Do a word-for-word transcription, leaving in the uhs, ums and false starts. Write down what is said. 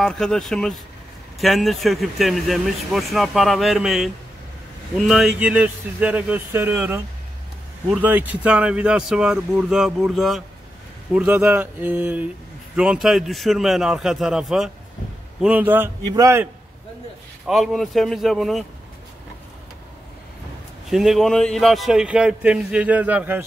Arkadaşımız kendi söküp temizlemiş. Boşuna para vermeyin. Bununla ilgili sizlere gösteriyorum. Burada iki tane vidası var. Burada, burada. Burada da e, contayı düşürmeyin arka tarafa. Bunu da İbrahim, al bunu, temizle bunu. Şimdi onu ilaçla yıkayıp temizleyeceğiz arkadaşlar.